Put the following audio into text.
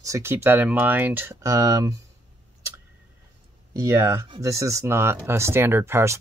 So keep that in mind. Yeah, this is not a standard power supply.